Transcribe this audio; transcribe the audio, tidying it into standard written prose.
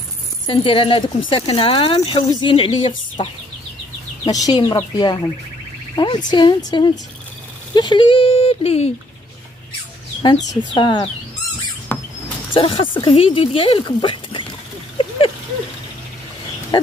تندير أنا دوك مساكنه محوزين عليا في السطح، ماشي مربياهم. انت انت انت يا حليلي، انت فار، ترى خاصك فيديو ديالك بوحدك.